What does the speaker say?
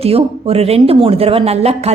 ஒரு 2-3 தடவை நல்லா.